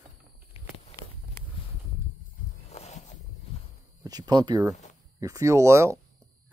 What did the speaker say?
But you pump your fuel out.